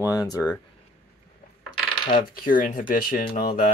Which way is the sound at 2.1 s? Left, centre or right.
Left.